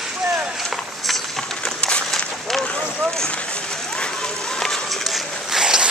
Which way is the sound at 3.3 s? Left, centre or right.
Centre.